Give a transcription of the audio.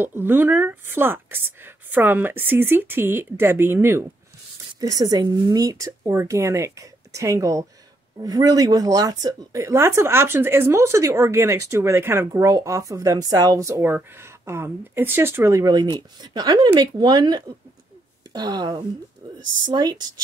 Lunar Flux from CZT Debbie New. This is a neat organic tangle, really with lots of options, as most of the organics do, where they kind of grow off of themselves, or it's just really, really neat. Now I'm going to make one slight